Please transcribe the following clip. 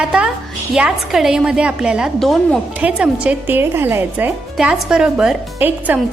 आता याच कढईमध्ये आपल्याला 2 मोठे चमचे तीळ घालायचे आहे. त्याचबरोबर 1 चमचा.